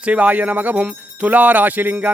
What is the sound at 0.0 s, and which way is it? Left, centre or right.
Music, right.